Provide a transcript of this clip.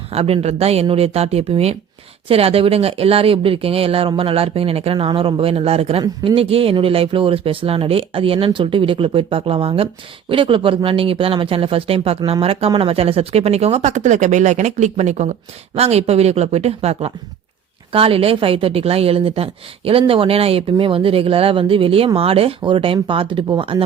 அப்படின்றது தான் என்னுடைய தாட் எப்பயுமே. சரி, அதை விடுங்க. எல்லாரும் எப்படி இருக்கீங்க? எல்லாரும் ரொம்ப நல்லா இருப்பீங்கன்னு நினைக்கிறேன். நானும் ரொம்பவே நல்லா இருக்கிறேன். இன்றைக்கி என்னுடைய லைஃப்பில் ஒரு ஸ்பெஷலான டே. அது என்னன்னு சொல்லிட்டு வீடியோக்குள்ளே போயிட்டு பார்க்கலாம் வாங்க. வீடியோக்குள்ளே போகிறதுக்கு முன்னாடி நீங்கள் இப்போ தான் நம்ம சேனலை ஃபஸ்ட் டைம் பார்க்கணும், மறக்காம நம்ம சேனலை சப்ஸ்கிரைப் பண்ணிக்கோங்க. பக்கத்தில் இருக்க பெல் ஐக்கனை கிளிக் பண்ணிக்கோங்க. வாங்க இப்போ வீடியோக்குள்ளே போயிட்டு பார்க்கலாம். காலையில் 5:30க்கெலாம் எழுந்துட்டேன். எழுந்த உடனே நான் எப்பயுமே வந்து ரெகுலராக வந்து வெளியே மாடு ஒரு டைம் பார்த்துட்டு போவேன். அந்த